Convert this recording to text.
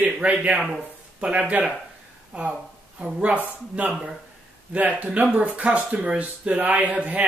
It right down, but I've got a rough number that the number of customers that I have had.